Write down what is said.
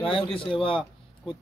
गायों की सेवा।